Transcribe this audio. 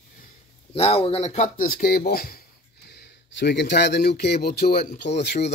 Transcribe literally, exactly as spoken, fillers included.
Now we're gonna cut this cable so we can tie the new cable to it and pull it through the